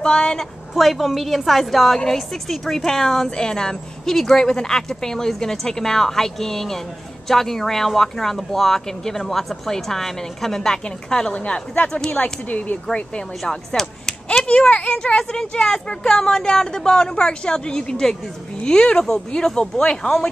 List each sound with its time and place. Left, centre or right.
0.0 s a child's voice: left
0.7 s a woman's voice: centre; by 11.6 s left
12.1 s speech: left
13.5 s speech: centre
14.5 s a child's voice: left